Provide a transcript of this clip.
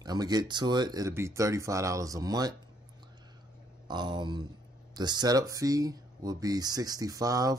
I'm gonna get to it. It'll be $35 a month. The setup fee will be $65.